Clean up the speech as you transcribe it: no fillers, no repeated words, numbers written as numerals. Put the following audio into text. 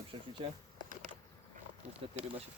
Przeczucie. Niestety ryba się